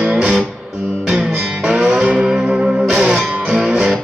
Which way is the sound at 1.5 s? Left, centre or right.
Centre.